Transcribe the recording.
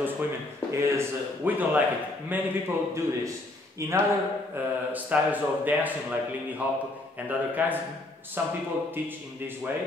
Those women is we don't like it. Many people do this. In other styles of dancing, like Lindy Hop and other kinds, some people teach in this way.